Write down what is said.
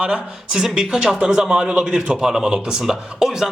Ara sizin birkaç haftanıza mal olabilir toparlama noktasında. O yüzden